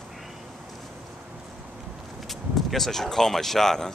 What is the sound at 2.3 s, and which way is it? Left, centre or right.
Speech, centre.